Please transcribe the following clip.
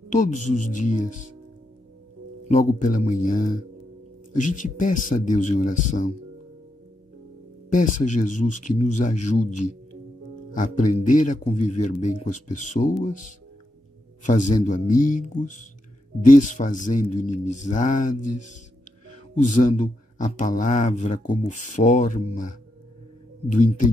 Todos os dias, logo pela manhã, a gente peça a Deus em oração. Peça a Jesus que nos ajude a aprender a conviver bem com as pessoas, fazendo amigos, desfazendo inimizades, usando a palavra como forma do entendimento.